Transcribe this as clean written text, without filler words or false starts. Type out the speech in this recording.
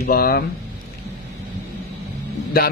Diba?